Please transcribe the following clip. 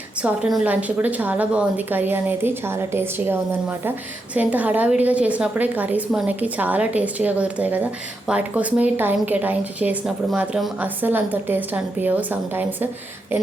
So afternoon lunch కూడా చాలా బాగుంది, కర్రీ అనేది చాలా టేస్టీగా ఉందన్నమాట. సో ఎంత హడావిడిగా చేసినప్పుడే కర్రీస్ మనకి చాలా టేస్టీగా కుదురుతాయి కదా, వాటి కోసమే టైం కేటాయించి చేసినప్పుడు మాత్రం అస్సలు అంత టేస్ట్ అనిపించవు సమ్ టైమ్స్.